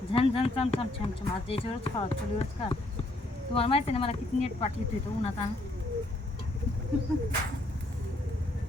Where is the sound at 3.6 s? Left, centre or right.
Left.